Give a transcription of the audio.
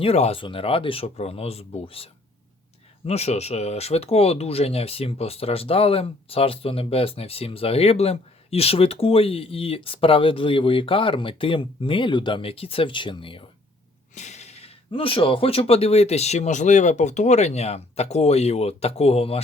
Ні разу не радий, що прогноз збувся. Ну що ж, швидкого одужання всім постраждалим, царство небесне всім загиблим, і швидкої і справедливої карми тим нелюдам, які це вчинили. Ну що, хочу подивитись, чи можливе повторення такого.